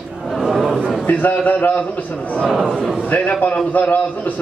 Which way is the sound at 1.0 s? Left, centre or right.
Left.